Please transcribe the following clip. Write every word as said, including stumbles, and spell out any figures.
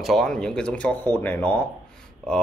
Chó, những cái giống chó khôn này nó.